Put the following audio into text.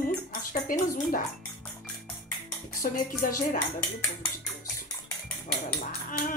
Acho que apenas um dá. Eu sou meio que exagerada, viu, povo de Deus? Bora lá.